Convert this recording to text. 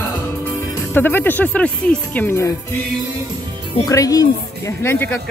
Та давайте щось російське мені. Українське. Гляньте, як.